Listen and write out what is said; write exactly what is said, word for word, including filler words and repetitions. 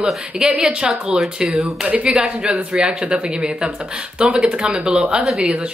It gave me a chuckle or two, but if you guys enjoyed this reaction, definitely give me a thumbs up. Don't forget to comment below other videos.